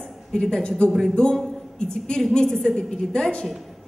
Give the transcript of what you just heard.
Передача «Добрый дом». И теперь вместе с этой передачей